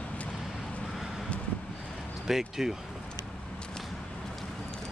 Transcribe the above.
It's big too.